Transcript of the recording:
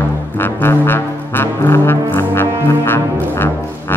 (no speech)